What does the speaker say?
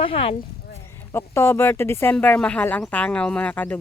Mahal. October to December, mahal ang tangaw, mga kadug.